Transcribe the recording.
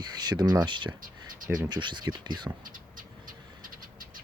Ich 17. Nie wiem, czy wszystkie tutaj są.